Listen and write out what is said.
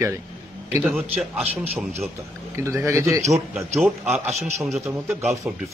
এটা হচ্ছে আসন সমঝোতা, কিন্তু দেখা গেছে জোট না, জোট আর আসন সমঝোতার মধ্যে Gulf of.